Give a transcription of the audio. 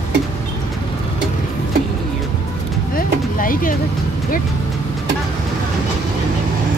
Like it. Good.